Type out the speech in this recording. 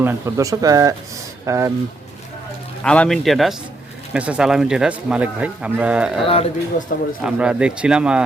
94। দর্শক, আলামিন traders, messrs আলামিন ট্রেডার্স মালিক ভাই, আমরা দেখছিলাম।